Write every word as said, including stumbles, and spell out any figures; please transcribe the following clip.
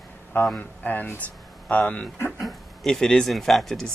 Um, and um, if it is in fact a disease,